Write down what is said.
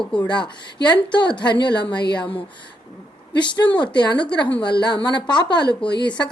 కూడా ఎంతో ధన్యులమయ్యాము. విష్ణుమూర్తి అనుగ్రహం వల్ల మన పాపాలు పోయి.